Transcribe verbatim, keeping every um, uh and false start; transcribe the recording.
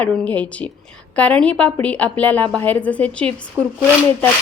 काढून घ्यायची, कारण ही पापडी आपल्याला बाहेर जसे चिप्स कुरकुरे मिळतात.